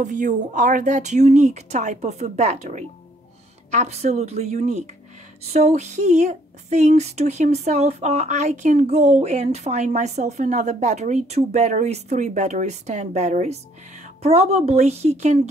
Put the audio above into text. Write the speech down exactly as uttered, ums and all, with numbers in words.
Of you are that unique type of a battery, absolutely unique. So he thinks to himself, uh, I can go and find myself another battery, two batteries, three batteries, ten batteries. Probably he can.